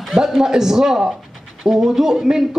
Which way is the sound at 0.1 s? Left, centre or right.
Centre.